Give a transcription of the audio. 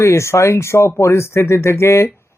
সহিংস পরিস্থিতি থেকে।